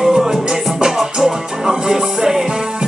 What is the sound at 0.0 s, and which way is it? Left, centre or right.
Music, centre.